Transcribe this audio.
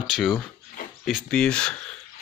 To is this.